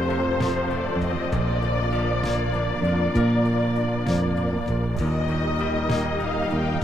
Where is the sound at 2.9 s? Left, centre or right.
Centre.